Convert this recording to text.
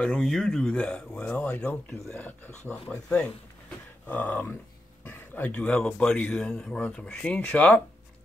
Why don't you do that? Well, I don't do that. That's not my thing. I do have a buddy who runs a machine shop.